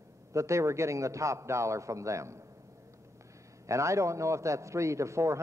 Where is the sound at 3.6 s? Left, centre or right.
Right.